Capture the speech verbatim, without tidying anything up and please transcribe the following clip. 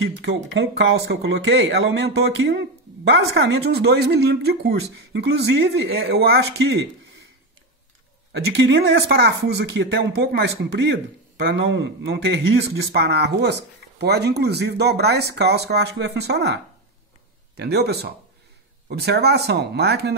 Que eu, com o calço que eu coloquei, ela aumentou aqui um, basicamente uns dois milímetros de curso. Inclusive, é, eu acho que adquirindo esse parafuso aqui até um pouco mais comprido, para não, não ter risco de espanar a rosca, pode inclusive dobrar esse calço, que eu acho que vai funcionar. Entendeu, pessoal? Observação, máquina